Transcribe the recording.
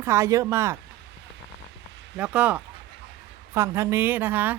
ค้าเยอะมาก แล้วก็ ฝั่งทางนี้นะคะ